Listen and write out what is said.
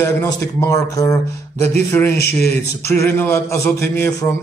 Diagnostic marker that differentiates prerenal azotemia from